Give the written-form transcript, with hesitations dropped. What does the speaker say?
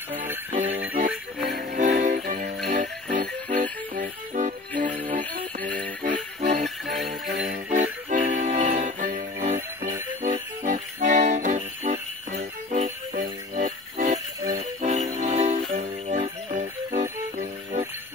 (no speech)